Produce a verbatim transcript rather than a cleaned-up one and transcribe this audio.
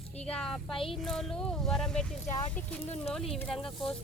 ఇక పైనోళ్ళు వరం పెట్టిన కాబట్టి కింద ఉన్నోళ్ళు ఈ విధంగా కోసు.